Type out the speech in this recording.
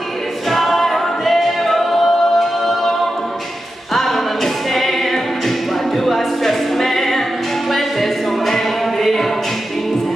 Try on their own. I don't understand, why do I stress a man when there's so many little things?